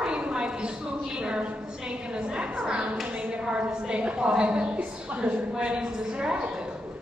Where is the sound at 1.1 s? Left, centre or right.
Right.